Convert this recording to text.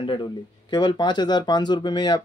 Only, केवल 5,500 रुपये में आप।